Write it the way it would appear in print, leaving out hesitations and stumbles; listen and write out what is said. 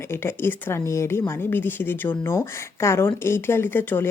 এটা স্ত্রানিয়েরি মানে বিদেশিদের জন্য, কারণ ইটালিতে চলে।